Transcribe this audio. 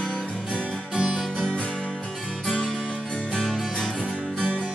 (no speech)